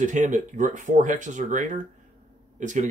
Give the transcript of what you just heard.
At him at 4 hexes or greater, it's going to